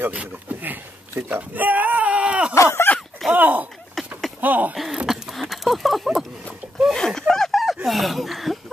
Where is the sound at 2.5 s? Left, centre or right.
Left.